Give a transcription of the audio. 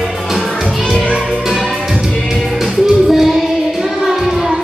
Tubay.